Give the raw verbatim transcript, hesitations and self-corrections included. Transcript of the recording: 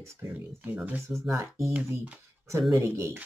Experience. You know, this was not easy to mitigate.